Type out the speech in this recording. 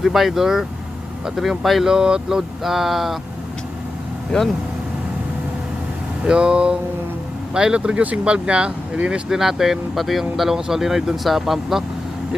Divider, pati yung pilot load, yun. Yung pilot reducing valve niya, ilinis din natin, pati yung dalawang solenoid dun sa pump, no.